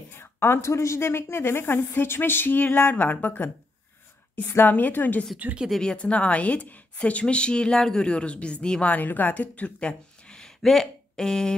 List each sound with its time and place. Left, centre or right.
0.2 s speech: left
5.4 s speech: right
5.8 s a woman's voice: centre
8.8 s speech: left
9.8 s a sound: centre